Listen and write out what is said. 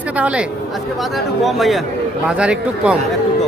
তাহলে আজকে বাজার একটু কম ভাইয়া। বাজার একটু কম। একটু কম।